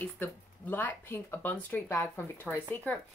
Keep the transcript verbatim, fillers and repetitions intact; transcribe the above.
Is the light pink Bond Street bag from Victoria's Secret.